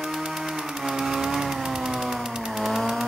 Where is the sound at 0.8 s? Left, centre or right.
Centre.